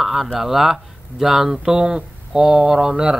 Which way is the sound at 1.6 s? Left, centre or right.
Centre.